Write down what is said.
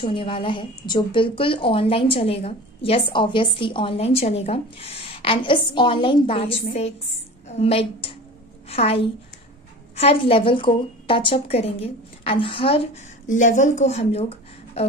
होने वाला है जो बिल्कुल ऑनलाइन चलेगा। Yes, obviously online चलेगा। एंड इस ऑनलाइन बैच में basics, mid, high, हर लेवल को टच अप करेंगे and her level को हम लोग।